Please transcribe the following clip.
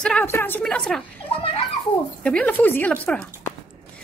بسرعة بسرعة نشوف مين أسرع. ماما أنا افوز. طب يلا فوزي، يلا بسرعة.